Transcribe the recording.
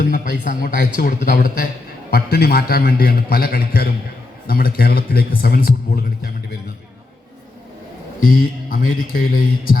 പൈസ അങ്ങോട്ട് അയച്ചു കൊടുത്തിട്ട് അവിടുത്തെ പട്ടിണി മാറ്റാൻ വേണ്ടിയാണ് പല കളിക്കാരും നമ്മുടെ കേരളത്തിലേക്ക് സെവൻസ് ഫുട്ബോൾ കളിക്കാൻ വേണ്ടി വരുന്നത്. ഈ അമേരിക്കയിലെ ഈ